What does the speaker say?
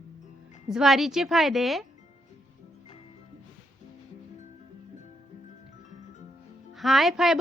ज्वारीचे फायदे. High fibre.